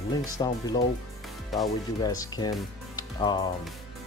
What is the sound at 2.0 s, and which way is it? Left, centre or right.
Speech, centre.